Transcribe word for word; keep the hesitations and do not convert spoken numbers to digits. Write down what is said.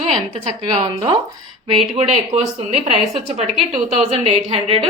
ఎంత చక్కగా ఉందో. వెయిట్ కూడా ఎక్కువ వస్తుంది. ప్రైస్ వచ్చేప్పటికి two thousand eight hundred.